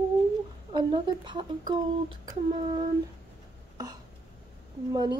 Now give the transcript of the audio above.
Another pot of gold. Come on. Oh, money.